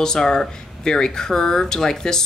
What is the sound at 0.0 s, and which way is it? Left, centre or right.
Speech, centre.